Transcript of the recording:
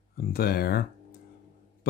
and there.